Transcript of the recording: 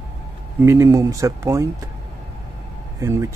Minimum set point, and which